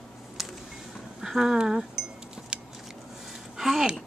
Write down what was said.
Huh. Hey.